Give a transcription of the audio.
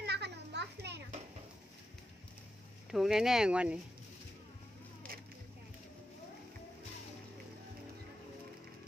มาขนมบอสแน่เนาะ ถูกแน่ๆ งวดนี้